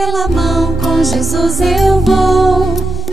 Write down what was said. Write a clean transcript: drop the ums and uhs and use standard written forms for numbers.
Pela mão com Jesus eu vou.